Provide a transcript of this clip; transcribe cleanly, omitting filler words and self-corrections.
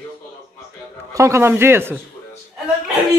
Como que é o nome disso?